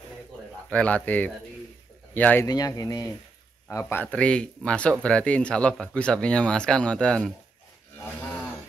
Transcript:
Itu relatif. Relatif. Dari Ya intinya gini, Pak Tri masuk berarti insya Allah bagus sapinya, Mas, kan ngoten. Sama.